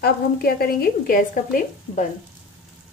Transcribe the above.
अब हम क्या करेंगे, गैस का फ्लेम बंद।